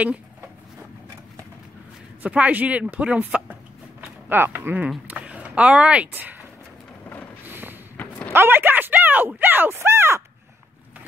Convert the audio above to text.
Surprised you didn't put it on fire. Oh, All right. Oh my gosh, no! No, stop!